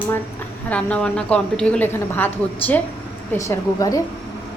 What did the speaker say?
আমার রান্না বান্না কমপ্লিট হয়ে গেলো। এখানে ভাত হচ্ছে প্রেশার কুকারে।